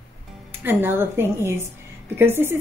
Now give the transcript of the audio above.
Another thing is, because this is